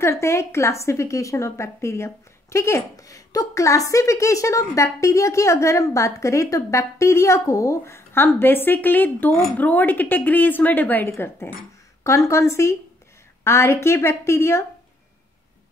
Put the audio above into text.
करते हैं classification of bacteria. ठीक है, तो classification of bacteria की अगर हम बात करें तो बैक्टीरिया को हम बेसिकली दो ब्रॉड कैटेगरीज में डिवाइड करते हैं। कौन कौन सी? आर्के बैक्टीरिया।